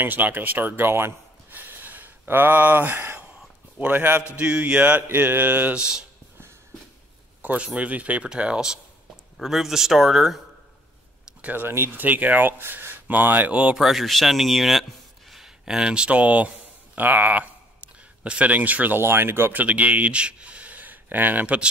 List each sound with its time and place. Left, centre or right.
0.0 s speech: right
4.4 s speech: right
5.1 s speech: right
5.8 s speech: centre
7.4 s speech: right
8.3 s speech: centre
9.4 s speech: centre
11.4 s speech: right
12.0 s speech: right
13.7 s speech: centre
15.6 s speech: centre; by 18.9 s right
18.9 s speech: right
19.5 s speech: right